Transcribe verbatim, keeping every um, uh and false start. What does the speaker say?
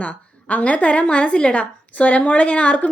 അങ്ങനെ തരാൻ മനസ്സില്ലടാ. സ്വരമോളെ ഞാൻ ആർക്കും.